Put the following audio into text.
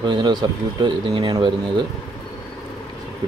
അപ്പോൾ ഇതിന്റെ സർക്യൂട്ട് ഇതിങ്ങനെയാണ് വരുന്നത്.